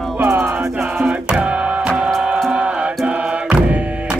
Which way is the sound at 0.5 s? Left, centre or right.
Right.